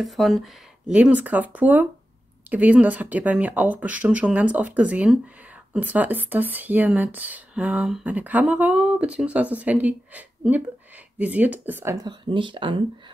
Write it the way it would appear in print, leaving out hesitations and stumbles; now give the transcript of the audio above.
Von Lebenskraft pur gewesen. Das habt ihr bei mir auch bestimmt schon ganz oft gesehen. Und zwar ist das hier mit, ja, meine Kamera beziehungsweise das Handy. Nipp, visiert ist einfach nicht an.